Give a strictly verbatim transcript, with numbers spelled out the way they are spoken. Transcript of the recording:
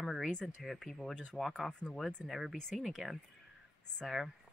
Or reason to it. People would just walk off in the woods and never be seen again. So.